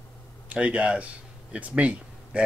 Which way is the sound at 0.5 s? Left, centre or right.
Right.